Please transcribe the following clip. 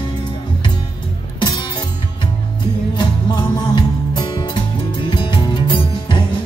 Feel like my mama will be.